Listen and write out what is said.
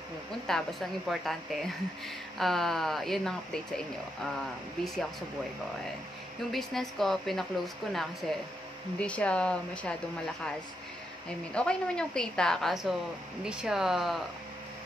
Pupunta. Basta ang importante, yun ang update sa inyo. Busy ako sa buhay ko. And yung business ko, pina-close ko na kasi hindi siya masyadong malakas. I mean, okay naman yung kita, kaso hindi siya